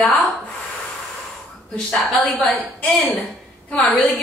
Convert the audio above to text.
Out. Push that belly button in. Come on, really.